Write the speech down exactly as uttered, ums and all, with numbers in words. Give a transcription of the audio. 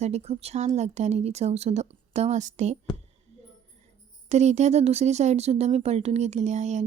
खूप छान लागते आणि ती चवसुद्धा उत्तम असते. तर इथे आता दुसरी साईडसुद्धा मी पलटून घेतलेली आहे. आणि.